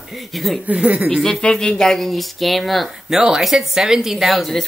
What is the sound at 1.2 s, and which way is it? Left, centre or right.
Speech, centre.